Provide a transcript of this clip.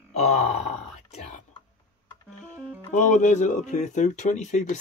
Ah, damn. Oh, there's a little playthrough. 23%